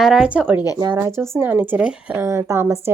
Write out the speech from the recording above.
ഞായറാഴ്ച ഒഴികെ. ഞായറാഴ്ച ദിവസം ഞാൻ ഇച്ചിരി താമസിച്ച്.